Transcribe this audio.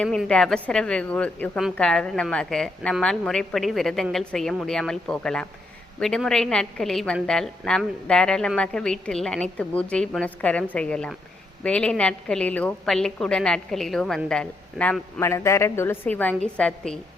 இந்த அவசர யுகம் காரணமாக நம்மால் முறைப்படி விரதங்கள் செய்ய முடியாமல் போகலாம். விடுமுறை நாட்களில் வந்தால் நாம் தாராளமாக வீட்டில் அனைத்து பூஜை புனஸ்காரம் செய்யலாம். வேலை நாட்களிலோ பள்ளிக்கூட நாட்களிலோ வந்தால் நாம் மனதார துளசி வாங்கி சாத்தி.